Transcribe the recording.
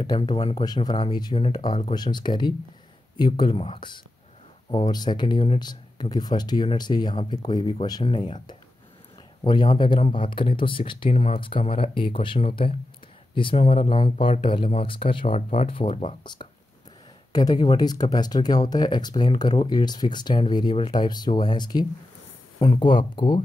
Attempt one question from each unit, all questions carry equal marks. और second units, क्योंकि first unit से यहाँ पे कोई भी क्वेश्चन नहीं आते। और यहाँ पे अगर हम बात करें तो 16 मार्क्स का हमारा ए क्वेश्चन होता है, जिसमें हमारा long part 12 marks का, short part 4 marks का। कहता है कि what is capacitor क्या होता है, एक्सप्लेन करो, its fixed and variable types जो हैं इसकी, उनको आपको।